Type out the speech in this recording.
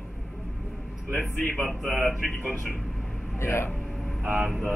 Let's see, but tricky condition. Yeah. And.